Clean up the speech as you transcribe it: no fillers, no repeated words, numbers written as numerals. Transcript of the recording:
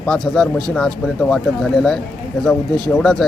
5000 machine आजपर्यंत वाटप झालेला आहे. याचा उद्देश एवढाच आहे.